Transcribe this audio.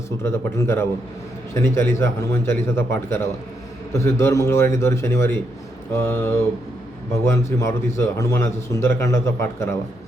स्तोत्राचं पठण करावं. शनी चालिसा, हनुमान चालिसाचा पाठ करावा. तसेच दर मंगळवारी आणि दर शनिवारी भगवान श्री मारुतीचं, हनुमानाचं सुंदरकांडाचा पाठ करावा.